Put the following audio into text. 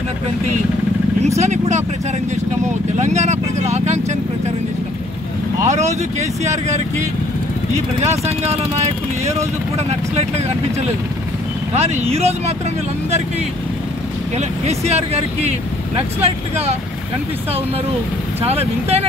ఉన్నటువంటి హింసని కూడా ప్రచారం చేసినాము, తెలంగాణ ప్రజల ఆకాంక్షని ప్రచారం చేసినాము. ఆ రోజు కేసీఆర్ గారికి ఈ ప్రజా సంఘాల నాయకులు ఏ రోజు కూడా నక్సలైట్లుగా కనిపించలేదు. కానీ ఈ రోజు మాత్రం వీళ్ళందరికీ కేసీఆర్ గారికి నక్సలైట్లుగా కనిపిస్తూ ఉన్నారు. చాలా వింతైన.